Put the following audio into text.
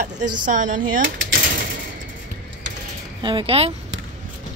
There's a sign on here. There we go.